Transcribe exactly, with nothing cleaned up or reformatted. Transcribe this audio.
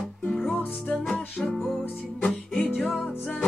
Просто наша осень идет за.